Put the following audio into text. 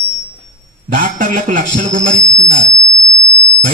డాక్టర్లకు లక్షలు గుమ్మరిస్తున్నారు.